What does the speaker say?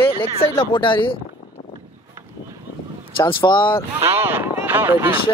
Leg சைடில் போட்டாரு. Chance for dish.